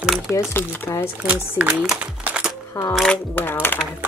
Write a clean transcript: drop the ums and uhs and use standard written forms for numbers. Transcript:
Here so you guys can see how well I have